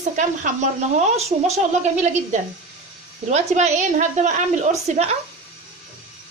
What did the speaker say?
كمان محمرناهاش، وما شاء الله جميلة جدا. دلوقتي بقى إيه، أنا هبدا بقى اعمل قرص بقى.